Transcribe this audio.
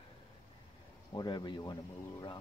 Whatever you want to move around.